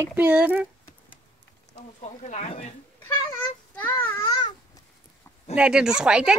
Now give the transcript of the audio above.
Ikke bide den. Og hun tror, hun kan lege med den. Nej, det du tror ikke, den.